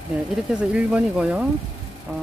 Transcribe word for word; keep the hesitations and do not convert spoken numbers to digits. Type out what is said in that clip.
네, 이렇게 해서 일 번이고요.